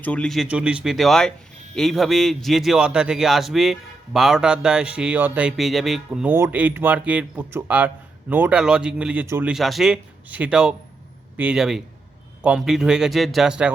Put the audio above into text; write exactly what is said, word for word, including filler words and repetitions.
চল্লিশে চল্লিশ পেতে হয়। এইভাবে যে যে অধ্যায় থেকে আসবে বারোটা অধ্যায়, সেই অধ্যায় পেয়ে যাবে। নোট এইট মার্কের আর নোট আর লজিক মিলিয়ে যে চল্লিশ আসে সেটাও পেয়ে যাবে। কমপ্লিট হয়ে গেছে জাস্ট এখন।